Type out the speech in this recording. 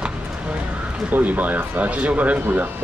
鲍鱼卖啊，来，这张阁很贵啊。